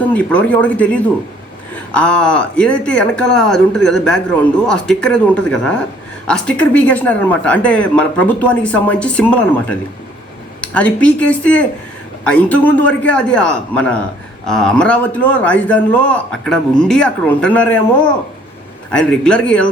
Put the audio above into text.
ఇప్పటివరకు ఎవరికి తెలియదు. ఏదైతే వెనకాల అది ఉంటుంది కదా బ్యాక్గ్రౌండ్, ఆ స్టిక్కర్ ఏదో ఉంటుంది కదా, ఆ స్టిక్కర్ పీకేసినారనమాట. అంటే మన ప్రభుత్వానికి సంబంధించి సింబల్ అనమాట అది. అది పీకేస్తే ఇంతకుముందు వరకే అది మన అమరావతిలో రాజధానిలో అక్కడ ఉండి అక్కడ ఉంటున్నారేమో, ఆయన రెగ్యులర్గా.